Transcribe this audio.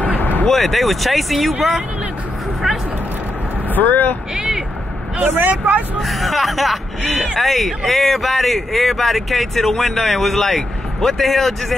What? They was chasing you, bro? For real? Yeah. The red Chrysler? Hey, everybody came to the window and was like, what the hell just